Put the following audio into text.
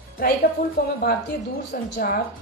Try का full form है भारतीय दूरसंचार।